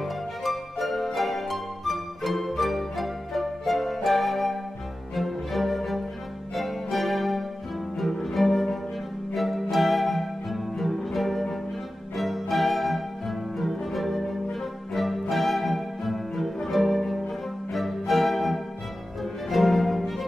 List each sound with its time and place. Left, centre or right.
0.0 s music: centre